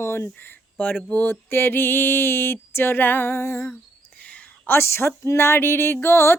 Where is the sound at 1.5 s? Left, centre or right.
Left.